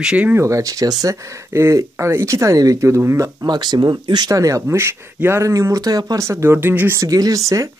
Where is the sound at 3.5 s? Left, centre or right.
Right.